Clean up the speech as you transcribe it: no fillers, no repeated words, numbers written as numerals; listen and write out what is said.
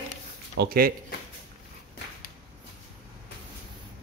오케이.